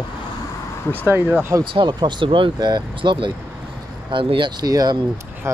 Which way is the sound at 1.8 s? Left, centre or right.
Right.